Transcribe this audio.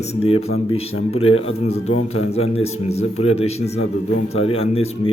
Diye yapılan bir işlem. Buraya adınızı, doğum tarihinizi, anne isminizi, buraya da eşinizin adı, doğum tarihi, anne ismini.